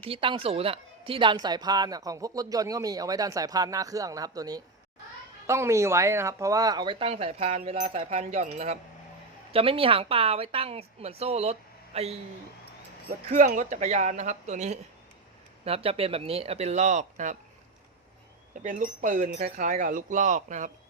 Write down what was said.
ที่ตั้งศูนย์อะที่ดันสายพานอะของพวกรถยนต์ก็มีเอาไว้ดันสายพานหน้าเครื่องนะครับ ตัวนี้ ต้องมีไว้นะครับ เพราะว่าเอาไว้ตั้งสายพานเวลาสายพานหย่อนนะครับ จะไม่มีหางปลาไว้ตั้งเหมือนโซ่รถไอ รถเครื่องรถจักรยานนะครับ ตัวนี้ นะครับ จะเป็นแบบนี้จะเป็นลอกนะครับ จะเป็นลูกปืนคล้ายๆ กับลูกลอกนะครับ